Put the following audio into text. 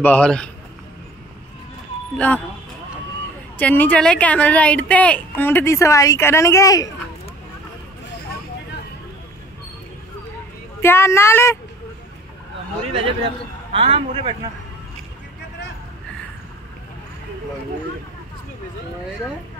बाहर। लो चन्नी चले camel ride ते, ऊंट दी सवारी करनगे। ध्यान नाल। हाँ, मूरे बैठना।